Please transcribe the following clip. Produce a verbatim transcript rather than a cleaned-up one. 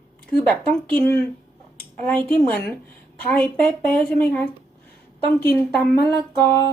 คือแบบต้องกิน อะไรที่เหมือนไทยเป๊ะๆใช่ไหมคะ ต้องกินตำมะละกอ